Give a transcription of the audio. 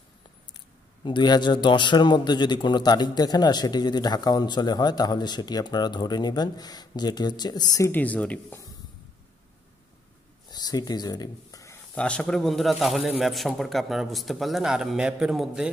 2010-এর মধ্যে যদি কোনো তারিখ দেখেন আর সেটি যদি ঢাকা অঞ্চলে হয়, তাহলে সেটি আপনারা ধরে নেবেন যেটি হচ্ছে সিটি জরিপ, সিটি জরিপ। তো আশা করি বন্ধুরা তাহলে ম্যাপ সম্পর্কে আপনারা বুঝতে পারলেন। আর ম্যাপের মধ্যে